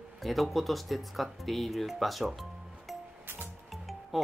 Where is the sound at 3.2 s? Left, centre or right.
Right.